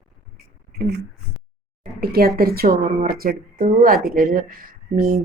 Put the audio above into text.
ചട്ടിക്കകത്തൊരു ചോറ് കുറച്ചെടുത്തു. അതിലൊരു മീൻ.